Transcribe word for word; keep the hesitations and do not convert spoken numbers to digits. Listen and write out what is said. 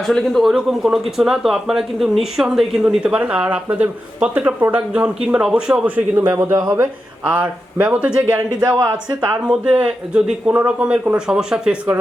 আসলে কিন্তু ওইরকম কোনো কিছু না। তো আপনারা কিন্তু নিঃসন্দেহে কিন্তু নিতে পারেন। আর আপনাদের প্রত্যেকটা প্রোডাক্ট যখন কিনবেন, অবশ্যই অবশ্যই কিন্তু মেমো দেওয়া হবে। আর মেমোতে যে গ্যারান্টি দেওয়া আছে, তার মধ্যে যদি কোনো রকমের কোনো সমস্যা ফেস করেন।